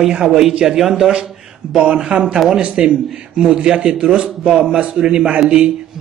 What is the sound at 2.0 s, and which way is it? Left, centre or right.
A man's voice, right.